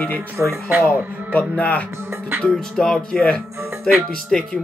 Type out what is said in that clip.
it straight hard. But nah, the dudes, dog, yeah, they be sticking.